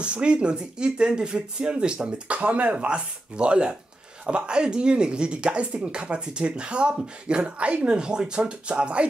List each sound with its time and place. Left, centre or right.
0.0 s speech: right